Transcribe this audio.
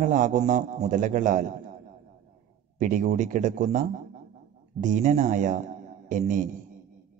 ആകുന്ന മുതലകളാൽ പിടികൂടിക്കിടക്കുന്ന ദീനനായ എന്നെ.